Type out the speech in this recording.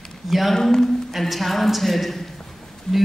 Young and talented.